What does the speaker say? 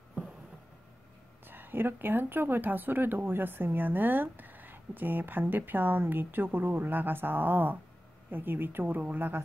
자, 이렇게 한쪽을 다 수를 놓으셨으면은 이제 반대편 위쪽으로 올라가서 여기 위쪽으로 올라가서.